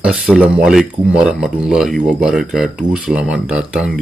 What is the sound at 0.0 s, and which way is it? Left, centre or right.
Speech, centre.